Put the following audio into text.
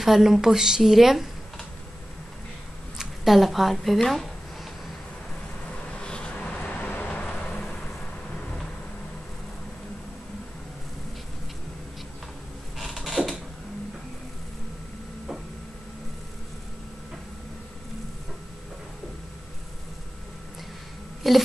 Farlo un po' uscire dalla palpebra. E le